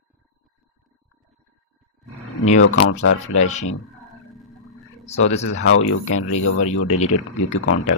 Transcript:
New accounts are flashing. So this is how you can recover your deleted QQ contact.